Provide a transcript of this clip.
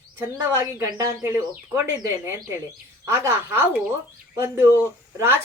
ಚಂದವಾಗಿ ಗಂಡ ಅಂತೇಳಿ ಒಪ್ಕೊಂಡಿದ್ದೇನೆ ಅಂತೇಳಿ. ಆಗ ಹಾವು ಒಂದು ರಾಜ.